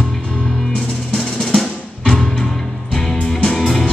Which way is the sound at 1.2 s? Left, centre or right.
Centre.